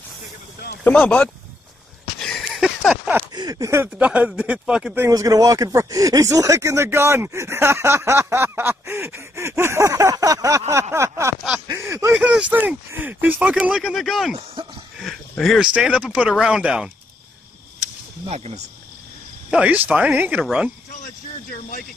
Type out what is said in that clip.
Come on, bud. The fucking thing was gonna walk in front. He's licking the gun. Look at this thing. He's fucking licking the gun. Here, stand up and put a round down. I'm not gonna. No, he's fine. He ain't gonna run. Tell that your dear Mike.